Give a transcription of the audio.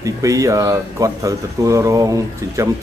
ទី2គាត់ត្រូវទទួលរងចិញ្ចឹម។